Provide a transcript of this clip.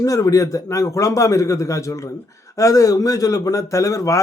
இன்னொரு விடயத்தை நாங்கள் குழம்பாமல் இருக்கிறதுக்காக சொல்கிறேன். அதாவது உண்மையை சொல்ல போனால் தலைவர்.